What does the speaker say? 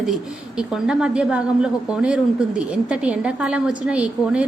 ఈ కొండ మధ్య భాగంలో ఒక కోనేరు ఉంటుంది. ఎంతటి ఎండాకాలం వచ్చినా ఈ కోనేరు.